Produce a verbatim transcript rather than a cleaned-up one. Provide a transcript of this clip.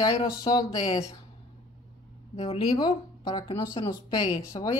Aerosol de, de olivo para que no se nos pegue. So voy.